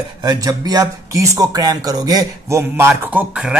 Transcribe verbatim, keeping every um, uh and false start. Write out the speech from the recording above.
जब भी आप कीज को क्रैम करोगे वो मार्क को।